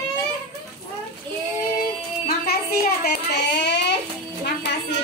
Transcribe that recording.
Makasih ya, Teteh. Makasih.